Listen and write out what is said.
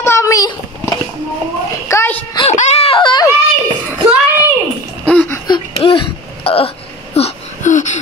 Above me. Guys. Climb!